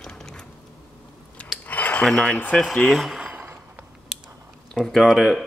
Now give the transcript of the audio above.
My 950, I've got it